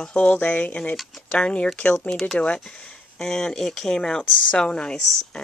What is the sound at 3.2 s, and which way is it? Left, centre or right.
Speech, centre.